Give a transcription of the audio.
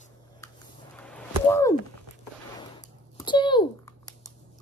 1, 2.